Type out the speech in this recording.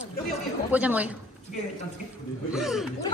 Боже мой.